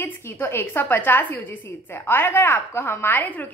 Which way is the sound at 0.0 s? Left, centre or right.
Left.